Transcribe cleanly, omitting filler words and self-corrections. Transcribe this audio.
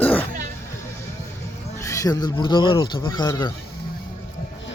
Fişendil burada var olta bak Arda.